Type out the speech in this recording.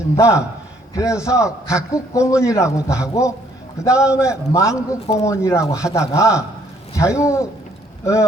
그래서 각국공원이라고도 하고 그 다음에 만국공원이라고 하다가 자유